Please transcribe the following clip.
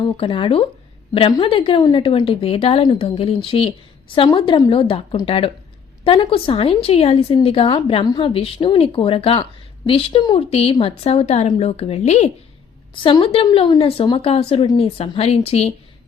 ఒకనాడు బ్రహ్మ దగ్గర ఉన్నటువంటి వేదాలను దొంగిలించి సముద్రంలో దాక్కుంటాడు. తనకు సాయం చేయాల్సిందిగా బ్రహ్మ విష్ణువుని కోరగా విష్ణుమూర్తి మత్స్యావతారంలోకి వెళ్ళి సముద్రంలో ఉన్న సోమకాసురుడిని సంహరించి